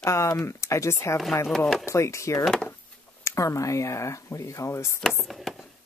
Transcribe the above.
I just have my little plate here, or my, what do you call this? This